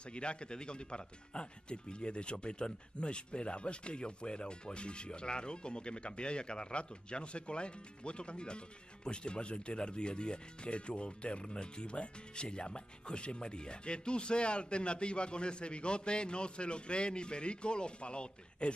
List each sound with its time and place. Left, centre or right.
0.1 s a man's voice: left